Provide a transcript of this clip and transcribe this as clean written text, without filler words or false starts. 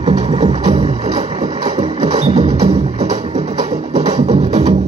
(no speech)